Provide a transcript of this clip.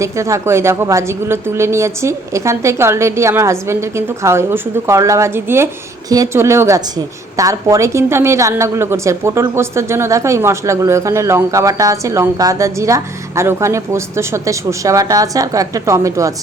দেখতে থাকো, এই দেখো ভাজিগুলো তুলে নিয়েছি। এখান থেকে অলরেডি আমার হাজব্যান্ডের কিন্তু খাওয়া, ও শুধু করলা ভাজি দিয়ে খেয়ে চলেও গেছে। তারপরে কিন্তু আমি এই রান্নাগুলো করছি। আর পটল পোস্তর জন্য দেখো এই মশলাগুলো, ওখানে লঙ্কা বাটা আছে, লঙ্কা আদা জিরা, আর ওখানে পোস্তর সাথে সর্ষে বাটা আছে, আর কয়েকটা টমেটো আছে।